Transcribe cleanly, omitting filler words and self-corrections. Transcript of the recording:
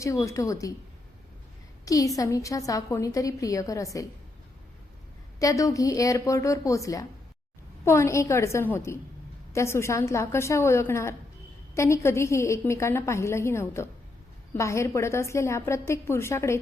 गोष्ट होती की समीक्षाचा कोणीतरी प्रियकर असेल. त्या दोघी एअरपोर्टवर पोहोचल्या, पण एक अडचण होती. त्या सुशांतला कशा ओळखणार? त्यांनी कधीही एकमेकांना पाहिलंही नव्हतं. बाहेर पडत असलेल्या प्रत्येक पुरुषाकडे.